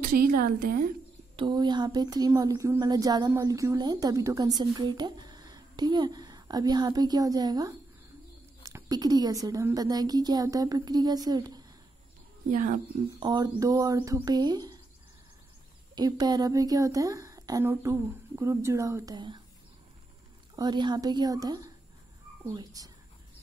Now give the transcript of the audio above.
3 डालते हैं तो यहाँ पे 3 मॉलिक्यूल, मतलब ज़्यादा मॉलिक्यूल है तभी तो कंसंट्रेट है, ठीक है। अब यहाँ पे क्या हो जाएगा, पिक्रिक एसिड, हम पता है कि क्या होता है पिक्रिक एसिड, यहाँ और दो ऑर्थो पे एक पैरा पे क्या होता है NO2 group जुड़ा होता है, और यहाँ पे क्या होता है OH।